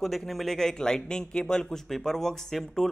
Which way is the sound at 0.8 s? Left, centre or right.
Centre.